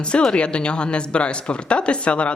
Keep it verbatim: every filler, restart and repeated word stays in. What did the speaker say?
Консилер, я до нього не збираюсь повертатися, але